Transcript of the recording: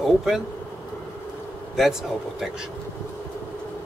Open, that's our protection.